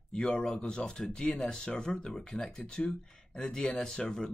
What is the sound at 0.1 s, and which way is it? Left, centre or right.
Speech, centre.